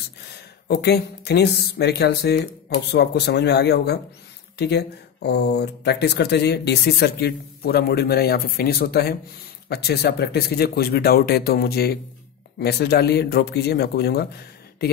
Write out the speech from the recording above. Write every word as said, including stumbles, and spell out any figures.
Okay, finish. मेरे ख्याल से होप सो आपको समझ में आ गया होगा, ठीक है। और प्रैक्टिस करते जाइए। D C circuit पूरा मॉड्यूल मेरा यहाँ पे फिनिश होता है। अच्छे से आप प्रैक्टिस कीजिए। कुछ भी डाउट है तो मुझे मैसेज डालिए, ड्रॉप कीजिए, मैं आपको भेजूंगा, ठीक है।